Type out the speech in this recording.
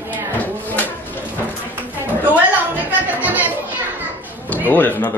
Tú ves la única que tiene. Oh, there's another.